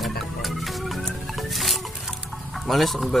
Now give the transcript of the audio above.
Manis.